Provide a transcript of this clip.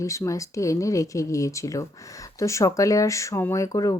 ইলিশ মাছটি এনে রেখে গিয়েছিল। তো সকালে আর সময় করে।